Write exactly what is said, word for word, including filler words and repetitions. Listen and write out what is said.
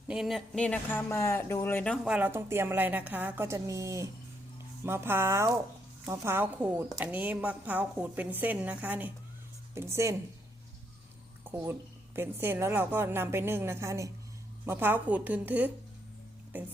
นี่นะนี่นะคะมาดูเลยเนาะว่าเราต้องเตรียมอะไรนะคะ ก็จะมี มะพร้าวมะพร้าวขูด อันนี้มะพร้าวขูดเป็นเส้นนะคะนี่ เป็นเส้น ขูดเป็นเส้นแล้วเราก็นำไปนึ่งนะคะนี่ มะพร้าวขูดทึนทึก เป็น